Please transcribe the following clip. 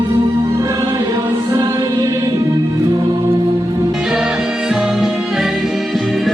พระยศยิ่งยง พระทรงเป็น